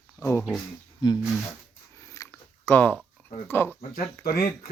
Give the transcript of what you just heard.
โอ้โห ก็ มันชัดตอนนี้